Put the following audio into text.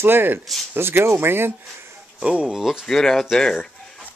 Sled. Let's go, man. Oh, looks good out there.